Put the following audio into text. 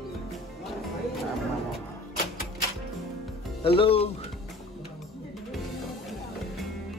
Hello.